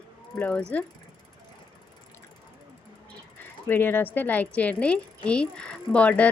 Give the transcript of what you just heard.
Blouse. Video నచ్చితే like చేయండి. ఈ బార్డర్.